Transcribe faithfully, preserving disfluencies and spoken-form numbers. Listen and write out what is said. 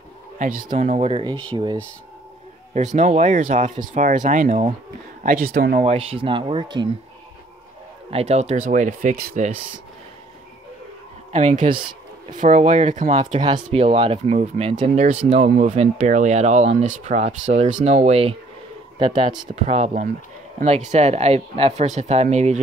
I just don't know what her issue is. There's no wires off as far as I know. I just don't know why she's not working. I doubt there's a way to fix this. I mean, 'cause for a wire to come off, there has to be a lot of movement, and there's no movement barely at all on this prop, so there's no way that that's the problem. And like I said, I at first I thought maybe